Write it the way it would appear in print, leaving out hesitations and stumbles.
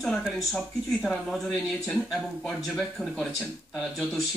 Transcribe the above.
চলাকালীন সবকিছুই তারা নজরে নিয়েছেন এবং পর্যবেক্ষণ করেছেন। তারা যত।